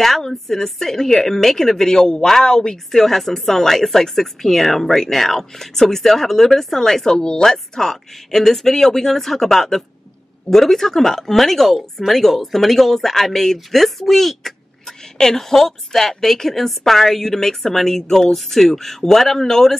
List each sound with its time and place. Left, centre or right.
0.5 s a woman's voice: centre
2.9 s a woman's voice: centre
7.4 s a woman's voice: centre